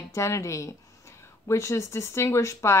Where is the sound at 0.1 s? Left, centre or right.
Left.